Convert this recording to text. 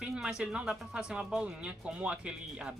Firme, mas ele não dá pra fazer uma bolinha como aquele